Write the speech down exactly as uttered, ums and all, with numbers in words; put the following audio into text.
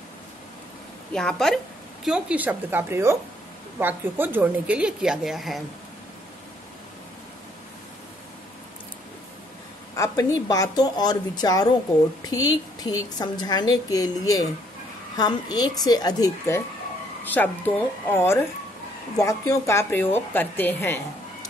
यहाँ पर क्योंकि शब्द का प्रयोग वाक्यों को जोड़ने के लिए किया गया है। अपनी बातों और विचारों को ठीक ठीक समझाने के लिए हम एक से अधिक शब्दों और वाक्यों का प्रयोग करते हैं।